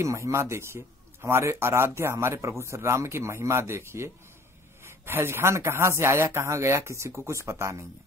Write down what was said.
महिमा देखिए, हमारे आराध्य हमारे प्रभु श्री राम की महिमा देखिए। फैज खान कहाँ से आया कहाँ गया किसी को कुछ पता नहीं है।